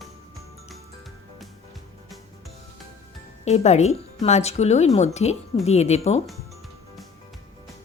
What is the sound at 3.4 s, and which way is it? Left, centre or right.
Speech, left.